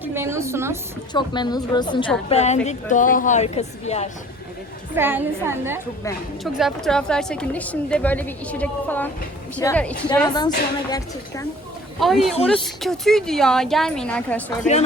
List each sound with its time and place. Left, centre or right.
0.0 s a sound: centre
1.1 s a woman's voice: centre
4.9 s a woman's voice: centre
11.9 s a woman's voice: centre
14.6 s a woman's voice: centre